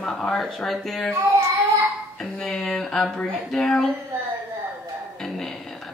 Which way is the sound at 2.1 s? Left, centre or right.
Centre.